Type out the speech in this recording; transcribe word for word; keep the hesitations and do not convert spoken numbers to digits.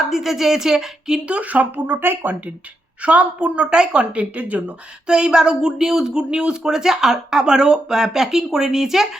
দিতে চেয়েছে, কিন্তু সম্পূর্ণটাই কন্টেন্ট, সম্পূর্ণটাই কন্টেন্টের জন্য। তো এইবারও good news good news করেছে, আর আবারও প্যাকিং করে নিয়েছে।